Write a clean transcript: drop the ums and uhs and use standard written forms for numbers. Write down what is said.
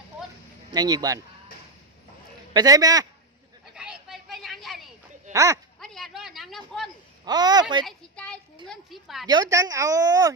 ยังอีกบ้าน ไปใส่แม่ ไปยังยานี่ ฮะ มาเดือดร้อนหยังน้ำคน อ๋อไป สิจ่ายกูเงิน 10 บาท เดี๋ยวจังเอา